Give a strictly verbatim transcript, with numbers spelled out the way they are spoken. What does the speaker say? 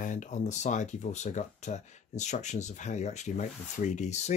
And on the side you've also got uh, instructions of how you actually make the three D C.